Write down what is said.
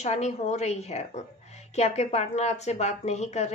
परेशानी हो रही है कि आपके पार्टनर आपसे बात नहीं कर रहे।